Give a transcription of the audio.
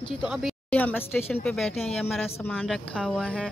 जी तो अभी हम स्टेशन पे बैठे हैं, ये हमारा सामान रखा हुआ है।